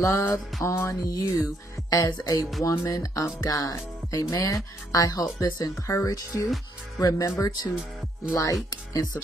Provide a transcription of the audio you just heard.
Love on you as a woman of God. Amen. I hope this encouraged you. Remember to like and subscribe.